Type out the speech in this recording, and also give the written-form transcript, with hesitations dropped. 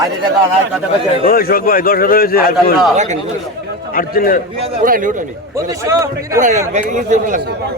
ওই শখ ভাই 10,000 হয়েছে আর কই? আর তিন। ওরাই।